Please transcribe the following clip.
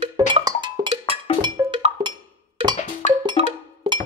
(no speech)